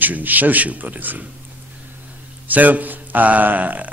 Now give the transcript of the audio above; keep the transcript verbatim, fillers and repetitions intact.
In Shoshu Buddhism. So, uh,